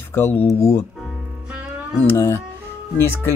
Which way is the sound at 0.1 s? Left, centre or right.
Left.